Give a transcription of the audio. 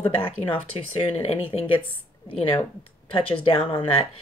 The backing off too soon and anything gets, you know, touches down on that,